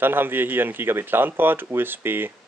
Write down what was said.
Dann haben wir hier einen Gigabit LAN-Port, USB.